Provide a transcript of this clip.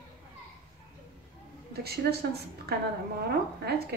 داكشي علاش تنسبق أنا العمارة عاد.